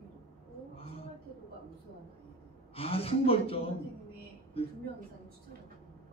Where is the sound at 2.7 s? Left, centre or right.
Centre.